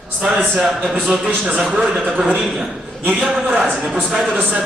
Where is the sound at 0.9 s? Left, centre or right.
Centre.